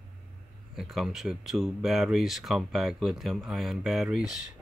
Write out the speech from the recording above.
It comes with two batteries, compact lithium ion batteries.